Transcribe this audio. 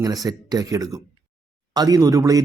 ഇങ്ങനെ സെറ്റാക്കി എടുക്കും. അതിൽ നിന്ന് ഒരു പ്ലേറ്റ്.